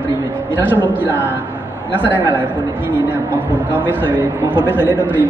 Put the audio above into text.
ตรีมีทั้งชมรมกีฬานักแสดงหลาย ๆ คนในที่นี้เนี่ยบางคนไม่เคยเล่นดนตรี